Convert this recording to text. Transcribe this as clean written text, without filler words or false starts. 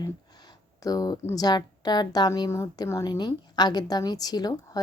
তো জারটার দাম এই মুহূর্তে মনে নেই, আগের দামই ছিল।